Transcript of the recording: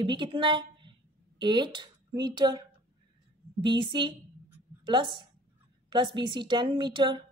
AB कितना है? 8 metre, BC plus BC 10 metre.